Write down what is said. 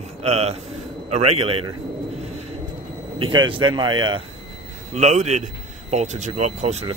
a regulator, because then my loaded voltage will go up closer to